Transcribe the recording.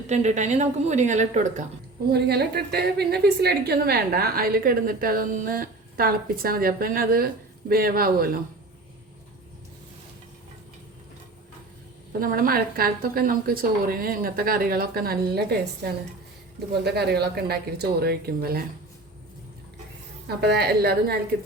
ഇട്ടിട്ടുണ്ട്. ഇനി നമുക്ക് മുരിങ്ങയില ഇട്ട് കൊടുക്കാം. മുരിങ്ങയില ഇട്ടിട്ട് പിന്നെ വിസിലടിക്കൊന്നും വേണ്ട, അതിൽ കിടന്നിട്ട് അതൊന്ന് തിളപ്പിച്ചാൽ മതി. അപ്പം പിന്നെ അത് വേവാവുമല്ലോ. അപ്പോൾ നമ്മുടെ മഴക്കാലത്തൊക്കെ നമുക്ക് ചോറിന് ഇങ്ങനത്തെ കറികളൊക്കെ നല്ല ടേസ്റ്റാണ്. ഇതുപോലത്തെ കറികളൊക്കെ ഉണ്ടാക്കിയിട്ട് ചോറ് കഴിക്കുമ്പോൾ അല്ലേ. അപ്പോൾ എല്ലാതും ഞാൻ.